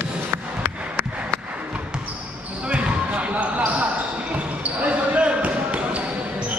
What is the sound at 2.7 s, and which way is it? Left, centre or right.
Basketball bounce, right.